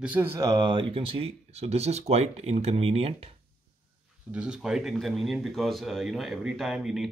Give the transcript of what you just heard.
This is, you can see, so this is quite inconvenient. So this is quite inconvenient because, you know, every time you need